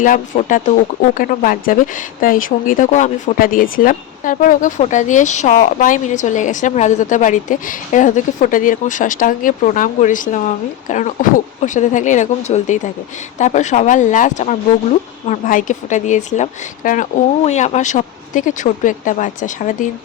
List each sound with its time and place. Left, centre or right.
0.0 s speech: left